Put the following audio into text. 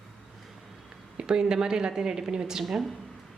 இப்போ இந்த மாதிரி எல்லாத்தையும் ரெடி பண்ணி வச்சுருங்க.